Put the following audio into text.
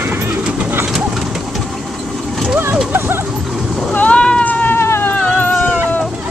Whoa!